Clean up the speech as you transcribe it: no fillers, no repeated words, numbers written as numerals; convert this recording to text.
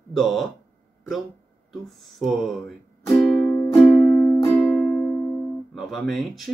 Dó, pronto, foi. Novamente.